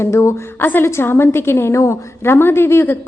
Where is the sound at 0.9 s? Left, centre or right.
Left.